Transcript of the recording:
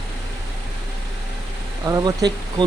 Araba tek.